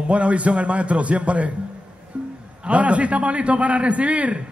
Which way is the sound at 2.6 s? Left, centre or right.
Right.